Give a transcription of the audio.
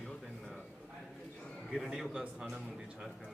Then Giridih ఒక స్థానం ఉంది జార్ఖండ్.